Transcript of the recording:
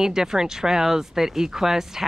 Different trails that Equest